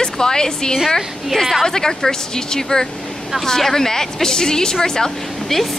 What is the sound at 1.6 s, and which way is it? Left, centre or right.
Speech, centre.